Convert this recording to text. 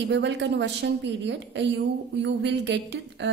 Receivable conversion period, you will get.